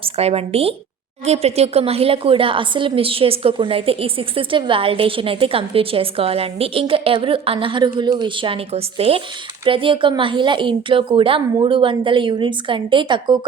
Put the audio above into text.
Subscribe అండి. అలాగే ప్రతి ఒక్క మహిళ కూడా అసలు మిస్ చేసుకోకుండా అయితే ఈ sixth step validation అయితే కంప్లీట్ చేసుకోవాలండి. ఇంకా ఎవరు అనర్హులు విషయానికి వస్తే, ప్రతి ఒక్క మహిళ ఇంట్లో కూడా 300 యూనిట్స్ కంటే తక్కువ.